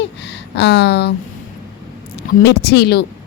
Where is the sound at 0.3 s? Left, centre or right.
Left.